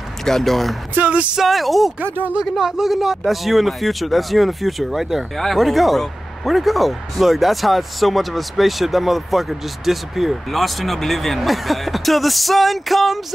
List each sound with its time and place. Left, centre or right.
0.2 s speech: centre
0.9 s music: right
1.3 s speech: centre